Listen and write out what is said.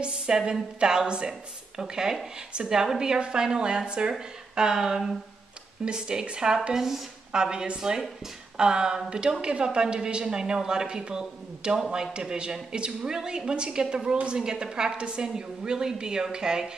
7 thousandths, okay? So that would be our final answer. Mistakes happen, obviously, but don't give up on division. I know a lot of people don't like division. It's really, once you get the rules and get the practice in, you'll really be okay.